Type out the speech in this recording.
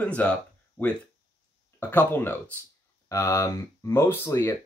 Opens up with a couple notes. Mostly it